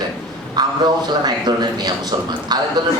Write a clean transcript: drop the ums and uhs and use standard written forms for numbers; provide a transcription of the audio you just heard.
আমরাও ছিলাম এক ধরনের মিয়া মুসলমান, আরেক ধরনের।